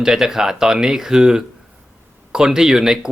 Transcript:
ใจจะขาดตอนนี้คือ คนที่อยู่ใน